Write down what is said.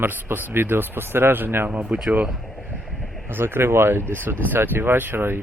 Відеоспостереження, мабуть, його закривають десь о 10 вечора. І